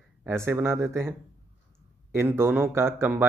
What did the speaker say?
ऐसे बना देते हैं। इन दोनों का कंबाइन।